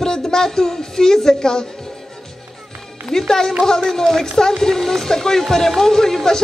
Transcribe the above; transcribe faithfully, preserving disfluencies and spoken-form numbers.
Предмету фізика. Вітаємо Галину Олександрівну з такою перемогою.